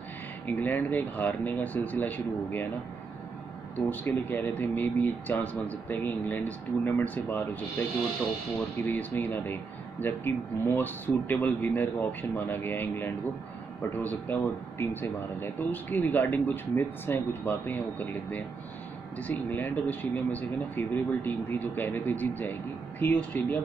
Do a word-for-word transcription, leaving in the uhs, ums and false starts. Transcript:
England का एक हारने का सिलसिला शुरू हो गया ना, तो उसके लिए कह रहे थे मे बी एक चांस बन सकता है कि इंग्लैंड इस टूर्नामेंट से बाहर हो सकता है, कि वो टॉप फोर की रेस में ही ना रहे, जबकि most suitable winner का ऑप्शन माना गया है इंग्लैंड को, बट हो सकता है वो टीम से बाहर आ जाए। तो उसके रिगार्डिंग कुछ मिथ्स हैं, कुछ बातें हैं, वो कर लेते हैं। जैसे इंग्लैंड और ऑस्ट्रेलिया में से ना फेवरेबल टीम थी जो कह रहे थे जीत जाएगी, थी ऑस्ट्रेलिया।